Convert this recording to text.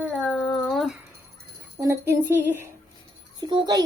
Hello. Unat din si Kukay.